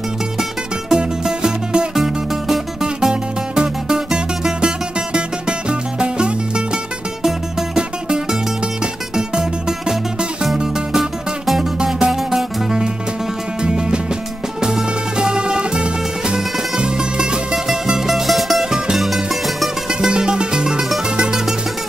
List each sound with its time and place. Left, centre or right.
0.9 s music: centre
2.0 s music: centre
13.6 s music: centre
19.9 s music: centre